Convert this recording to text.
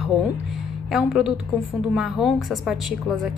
Marrom. É um produto com fundo marrom, com essas partículas aqui.